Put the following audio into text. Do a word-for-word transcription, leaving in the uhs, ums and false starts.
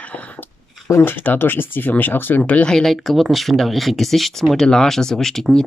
Und dadurch ist sie für mich auch so ein Doll-Highlight geworden. Ich finde auch ihre Gesichtsmodellage so richtig niedlich.